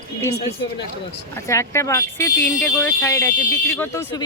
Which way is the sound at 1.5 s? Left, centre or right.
Centre.